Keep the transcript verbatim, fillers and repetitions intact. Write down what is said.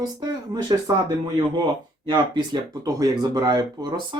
Росте, ми ще садимо його. Я після того, як забираю розсаду,